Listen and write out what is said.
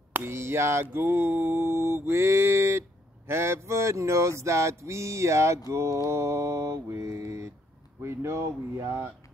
We are going. Heaven knows that we are going. We know we are.